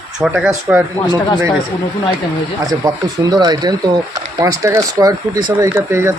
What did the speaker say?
6 টাকা square foot. নতুন 5 টাকা স্কোয়ার ফুট, নতুন আইটেম হয়েছে। আচ্ছা, বাহ, খুব সুন্দর আইটেম। তো 5 টাকা স্কোয়ার ফুট হিসাবে এটা পেয়ে যাচ্ছে।